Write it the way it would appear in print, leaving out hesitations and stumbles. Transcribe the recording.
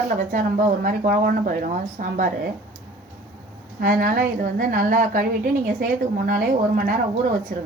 வச்சா ரொம்ப ஒரு மாதிரி குழ குழன்னு போயிடும் சாம்பார். அதனால் இது வந்து நல்லா கழுவிட்டு நீங்கள் செய்யறதுக்கு முன்னாலே 1 மணி நேரம் ஊற வச்சுருங்க.